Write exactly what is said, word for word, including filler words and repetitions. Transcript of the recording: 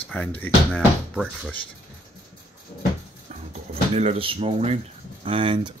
And it's now breakfast. I've got a vanilla this morning and